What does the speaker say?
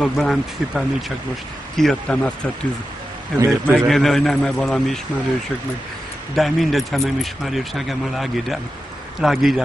Nem cipelni, csak most kijöttem ezt a tüzet megnézni, hogy nem-e valami ismerősök meg. De mindegy, ha nem ismerős nekem a Lágide.